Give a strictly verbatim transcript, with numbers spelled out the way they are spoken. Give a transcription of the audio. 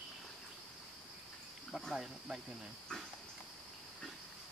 បាត់ដៃដៃទៅណា?